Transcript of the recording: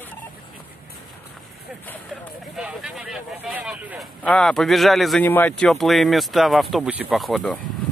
А, побежали занимать теплые места в автобусе, походу.